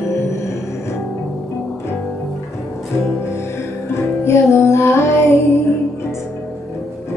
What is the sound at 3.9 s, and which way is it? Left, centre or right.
Music, left.